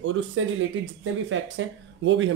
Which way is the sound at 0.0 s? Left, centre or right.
Right.